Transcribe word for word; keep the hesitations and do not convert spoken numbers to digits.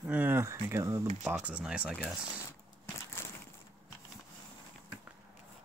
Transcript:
Eh, I guess the box is nice, I guess.